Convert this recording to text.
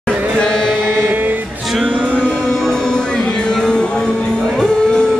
Birthday to you.